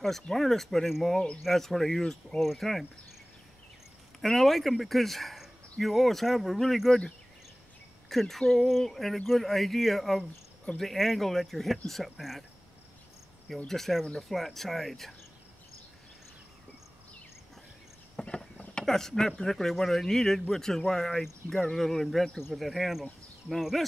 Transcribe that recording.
Husqvarna splitting maul, that's what I use all the time. And I like them because you always have a really good control and a good idea of the angle that you're hitting something at. You know, just having the flat sides. That's not particularly what I needed, which is why I got a little inventive with that handle. Now this